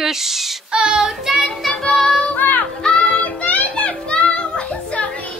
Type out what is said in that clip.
Oh, dennenboom! Oh, dennenboom! Sorry.